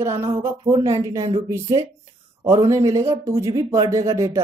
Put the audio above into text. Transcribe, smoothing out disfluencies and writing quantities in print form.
कराना होगा 499 रुपीज़ से और उन्हें मिलेगा 2 GB per day का डेटा।